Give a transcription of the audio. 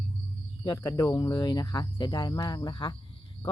ยอดกระโดงเลยนะคะ เสียดายมากนะคะ